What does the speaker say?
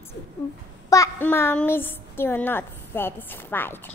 But Mommy's still not satisfied.